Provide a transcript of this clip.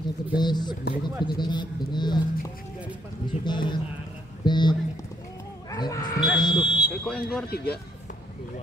Boys melakukan penyegaran dengan memasukkan back dan striker. Tuh, kok yang keluar tiga?